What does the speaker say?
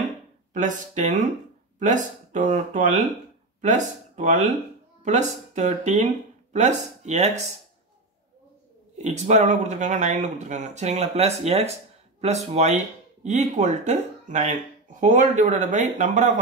Plus 10 plus 12 plus 12 plus 13 plus x, x bar எவ்வளோ கொடுத்துருக்காங்க? 9 கொடுத்துருக்காங்க, சரிங்களா? Plus x plus y equal to 9 whole divided by number of.